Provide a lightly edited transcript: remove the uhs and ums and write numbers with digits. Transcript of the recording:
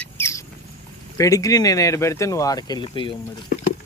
Pedigree నేను ఏడ పెడితే నువ్వు ఆడికి వెళ్ళిపోయావు మరి.